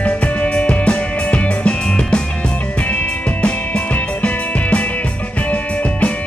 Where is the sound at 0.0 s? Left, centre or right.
Left.